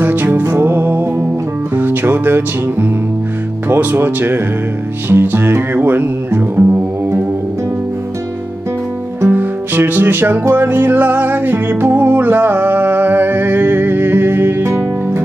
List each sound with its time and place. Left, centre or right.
0.0 s music: right
3.6 s speech: right
5.1 s music: right
9.3 s music: right